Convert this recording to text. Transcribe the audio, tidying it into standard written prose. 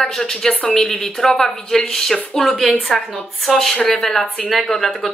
Także 30 ml widzieliście w ulubieńcach, no coś rewelacyjnego, dlatego